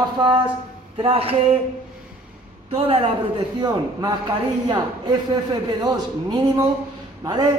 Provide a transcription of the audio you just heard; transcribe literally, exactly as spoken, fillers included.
Gafas, traje, toda la protección, mascarilla F F P dos mínimo, ¿vale?